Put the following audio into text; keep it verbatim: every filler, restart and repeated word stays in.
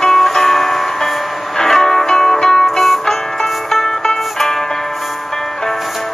(no speech)